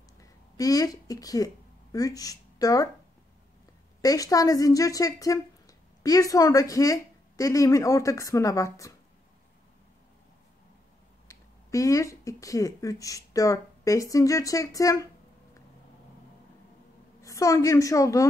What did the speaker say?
1, 2, 3, 4, 5 tane zincir çektim. Bir sonraki deliğimin orta kısmına battım. 1, 2, 3, 4, 5 zincir çektim. Son girmiş olduğum